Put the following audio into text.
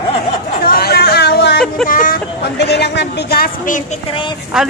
Sobrang awa nyo na. Pambili lang ng bigas, 23. Ano?